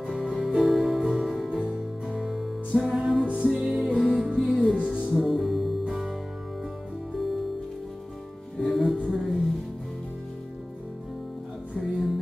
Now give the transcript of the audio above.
Time will take its toll. And I pray.